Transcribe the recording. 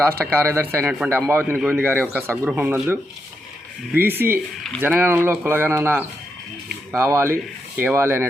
రాష్ట్ర కార్యదర్శి అయినటువంటి అంబావతిని గోవింద్ గారి యొక్క స్వగృహం నందు బీసీ జనగణనలో కులగణన రావాలి, తేవాలి అనే.